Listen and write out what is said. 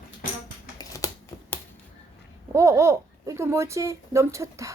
이거 뭐지? 넘쳤다.